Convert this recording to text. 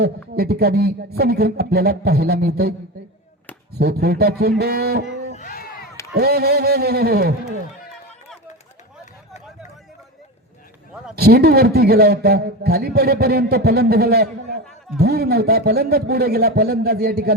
या ठिकाणी समीकरण आपल्याला पाहायला मिळतंय. सो फुलटा चेंडू, ओ हो हो हो हो हो. चेंडू वरती गेला होता, खाली पडेपर्यंत फलंदाजाला धीर नव्हता, फलंदाज पुढे गेला, फलंदाज या ठिकाणी.